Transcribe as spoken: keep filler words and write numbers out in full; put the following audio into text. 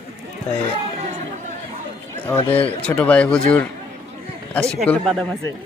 তাই আমাদের ছোট ভাই হুজুর আশিকুল। বাদাম আছে।